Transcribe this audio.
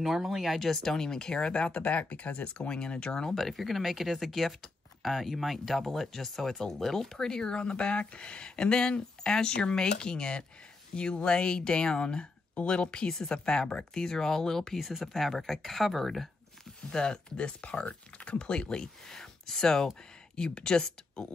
Normally, I just don't even care about the back because it's going in a journal, but if you're going to make it as a gift, you might double it just so it's a little prettier on the back. And then as you're making it, you lay down little pieces of fabric. These are all little pieces of fabric. I covered this part completely. So you just